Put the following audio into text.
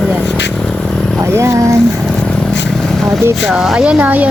Ayan. Ayan. O, dito. Ayan o, ayan.